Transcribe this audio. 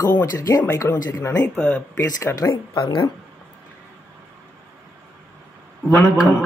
வச்சுருக்கேன், மைக்கோவும் வச்சுருக்கேன். நான் இப்போ பேசி காட்டுறேன் பாருங்கள். வணக்கம்.